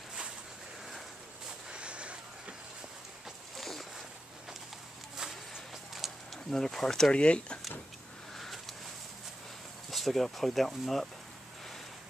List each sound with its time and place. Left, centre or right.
1.7 s a sound: right
3.5 s boat: centre
5.9 s a sound: centre
6.5 s speech: centre
7.1 s speech: left
9.8 s speech: centre